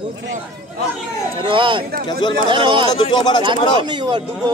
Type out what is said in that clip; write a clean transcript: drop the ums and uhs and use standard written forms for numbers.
Casual মারো, দুটো over আছে, মারো।